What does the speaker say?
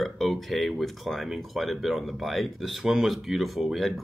Okay with climbing quite a bit on the bike. The swim was beautiful. We had